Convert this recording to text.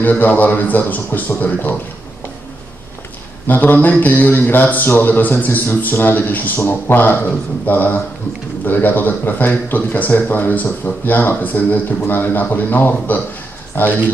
Noi abbiamo valorizzato su questo territorio. Naturalmente io ringrazio le presenze istituzionali che ci sono qua, dal delegato del prefetto di Caserta, Maria Luisa Fappiano, al presidente del Tribunale Napoli Nord, ai